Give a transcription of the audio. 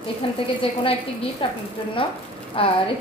এখান থেকে যে কোনো একটি গিফট আপনার জন্য।